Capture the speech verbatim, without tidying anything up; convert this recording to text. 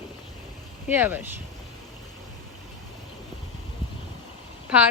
Yavaş.